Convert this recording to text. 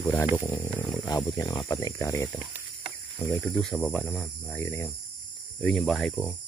Sigurado kung mag-abot nga ng 4 na ektarya ito. Hanggang ito doon sa baba naman, malayo na yun. Ayun yung bahay ko.